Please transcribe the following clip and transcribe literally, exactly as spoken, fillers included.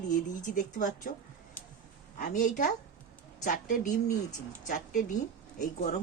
দিয়ে দিয়েছি, দেখতে পাচ্ছ। আমি এইটা চারটে ডিম নিয়েছি, চারটে ডিম এই গরম।